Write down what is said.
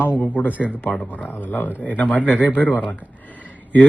உங்க கூட சேர்ந்து பாட போகிறேன். அதெல்லாம் என்ன மாதிரி நிறைய பேர் வர்றாங்க. இது.